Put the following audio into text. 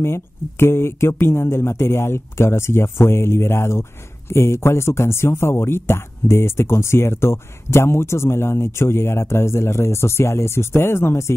Qué opinan del material que ahora sí ya fue liberado. ¿Cuál es su canción favorita de este concierto? Ya muchos me lo han hecho llegar a través de las redes sociales. Si ustedes no me siguen,